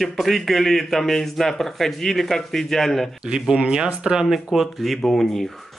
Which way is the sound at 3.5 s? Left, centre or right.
Centre.